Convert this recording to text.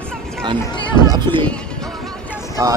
And actually,